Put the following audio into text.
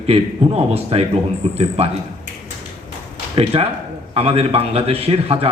কোনো অবস্থায় গ্রহণ করতে পারি না। এটা আমাদের বাংলাদেশের হাজার।